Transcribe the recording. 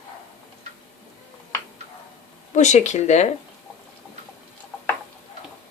Bu şekilde.